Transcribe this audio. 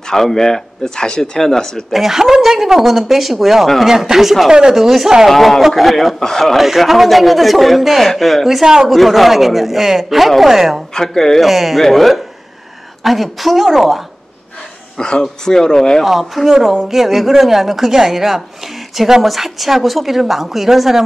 다음에 다시 태어났을 때. 아니, 함 원장님하고는 빼시고요. 그냥 다시 의사. 태어나도 의사하고. 아, 그래요? 함 원장님도 좋은데 네. 의사하고 결혼하겠냐. 예, 할 거예요. 할 거예요? 네. 왜? 아니, 풍요로워. 풍요로워요? 풍요로운 게 왜 그러냐면 그게 아니라 제가 뭐 사치하고 소비를 많고 이런 사람.